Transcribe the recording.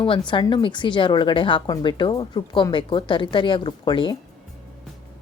ಒಂದು ಸಣ್ಣ mixie jar ಒಳಗಡೆ ಹಾಕ್ಕೊಂಡ್ಬಿಟ್ಟು ರುಬ್ಕೊಬೇಕು. ತರಿ ತರಿಯಾಗಿ ರುಬ್ಕೊಳ್ಳಿ.